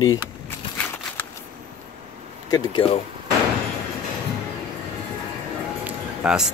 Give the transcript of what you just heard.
Good to go. Ask.